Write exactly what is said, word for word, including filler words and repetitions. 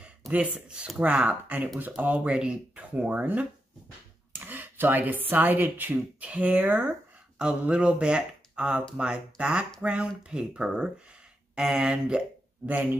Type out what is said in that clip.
This scrap, and it was already torn. So I decided to tear a little bit of my background paper and then